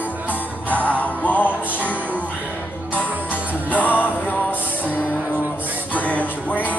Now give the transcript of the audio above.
I want you to love yourself, spread your wings.